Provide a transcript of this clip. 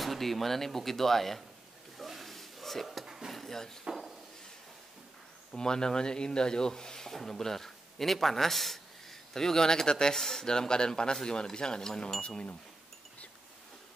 Di mana nih Bukit Doa ya? Sip. Ya. Pemandangannya indah jauh, benar-benar. Ini panas, tapi bagaimana kita tes dalam keadaan panas bagaimana? Bisa nggak nih minum, langsung minum?